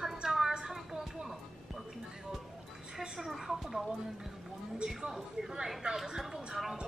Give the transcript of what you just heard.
한장할 삼봉 토너. 아, 근데 내가 세수를 하고 나왔는데도 먼지가 하나 이따가 나 삼봉 자랑.